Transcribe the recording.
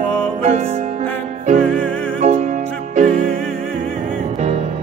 Wallace and Fitch to be.